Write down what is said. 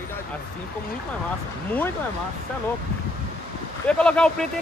Assim ficou muito mais massa. Muito mais massa, você é louco. Eu ia colocar o preto e ia